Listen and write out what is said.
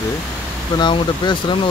இப்போ நான் உங்கள்கிட்ட பேசுகிறேன்னு.